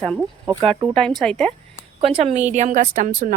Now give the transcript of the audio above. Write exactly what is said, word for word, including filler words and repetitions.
ఒక two times అయితే కొంచెం మీడియంగా స్టంప్స్ ఉన్న.